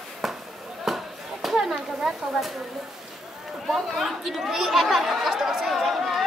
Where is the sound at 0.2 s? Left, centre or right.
Centre.